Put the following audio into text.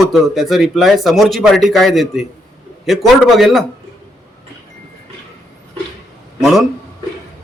होतं, त्याचं रिप्लाय समोरची पार्टी काय देते हे कोर्ट बघेल ना. म्हणून.